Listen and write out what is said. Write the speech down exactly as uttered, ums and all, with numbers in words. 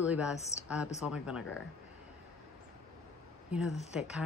Best uh, balsamic vinegar. You know, the thick kind.